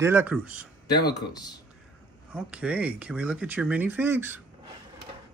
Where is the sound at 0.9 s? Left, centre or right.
Centre.